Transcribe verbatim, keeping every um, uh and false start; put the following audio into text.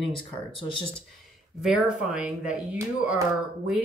Card. So it's just verifying that you are waiting.